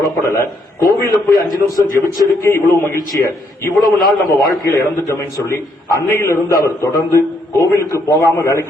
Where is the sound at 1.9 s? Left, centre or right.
Left.